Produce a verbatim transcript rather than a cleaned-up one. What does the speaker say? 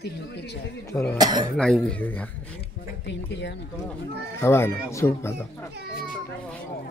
ଚલો ନାଇଁ। ହେବା ନା ସବୁ।